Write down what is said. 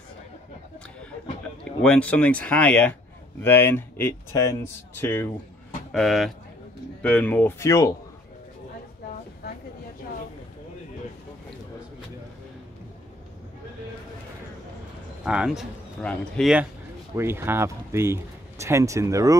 When something's higher, then it tends to burn more fuel. And round here we have the tent in the roof.